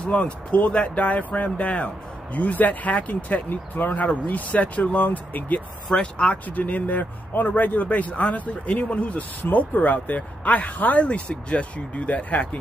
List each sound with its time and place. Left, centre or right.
0.0 s speech: left
5.9 s speech: centre
6.4 s speech: left
9.4 s speech: left